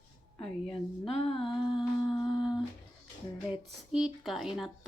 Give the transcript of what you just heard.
Ayan na. Let's eat. Kain na.